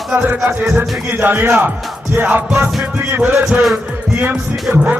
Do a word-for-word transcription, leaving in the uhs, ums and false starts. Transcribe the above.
আপনাদের কাছে এসেছে কি জানি না, যে আব্বাস সিদ্দিকী বলেছে টিএমসি কে ভোট।